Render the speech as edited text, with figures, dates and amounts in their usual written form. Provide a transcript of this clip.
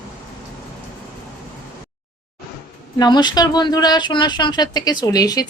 নমস্কার বন্ধুরা, সোনার সংসার থেকে চলে এসেছি।